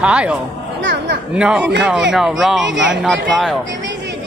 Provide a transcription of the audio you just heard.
Kyle? No, no. No, no, no, wrong. I'm not Kyle.